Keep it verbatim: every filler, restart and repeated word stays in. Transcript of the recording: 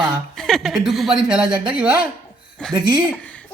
যেটুকু পারি ফেলা যাক নাকি বা দেখি।